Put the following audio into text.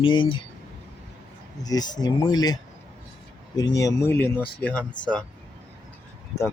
Мень. Здесь не мыли. Вернее, мыли, но слегонца. Так.